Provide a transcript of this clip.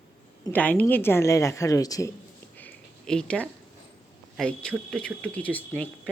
ডাইনিংয়ের জানলায় রাখা রয়েছে এইটা, আর এই ছোট্ট ছোট্ট কিছু স্নেক।